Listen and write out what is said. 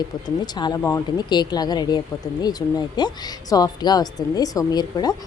అయిపోతుంది, చాలా బాగుంటుంది. కేక్ లాగా రెడీ అయిపోతుంది. ఈ జున్ను అయితే సాఫ్ట్గా వస్తుంది. సో మీరు కూడా.